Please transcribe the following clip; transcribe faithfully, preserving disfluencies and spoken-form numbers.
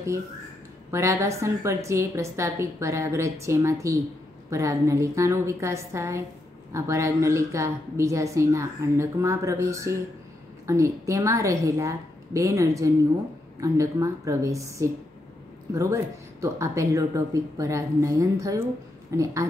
પરાગાસન પર જે પ્રસ્થાપિત પરાગરજ છે એમાંથી પરાગનલિકાનો વિકાસ થાય. આ પરાગનલિકા બીજાશયના અંડકમાં પ્રવેશે અને તેમાં રહેલા બે નરજન્યુઓ અંડકમાં પ્રવેશશે, બરોબર? તો આ પહેલો ટોપિક પરાગનયન થયો અને આ.